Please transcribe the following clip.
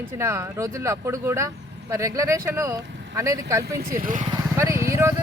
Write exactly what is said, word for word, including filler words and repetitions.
రోజుల్లో అప్పుడు కూడా మరి రెగ్యులరేషన్ అనేది కల్పించిండ్రు. మరి ఈ రోజు.